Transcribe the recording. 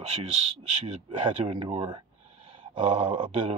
She's had to endure a bit.